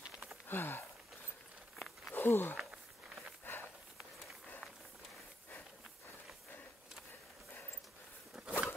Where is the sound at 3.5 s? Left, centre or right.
Left.